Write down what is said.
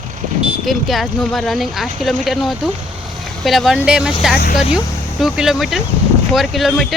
કેમ કે આજનું અમારું રનિંગ 8 કિલોમીટરનું હતું. પહેલાં વન ડે મેં સ્ટાર્ટ કર્યું 2 કિલોમીટર, 4 કિલોમીટર.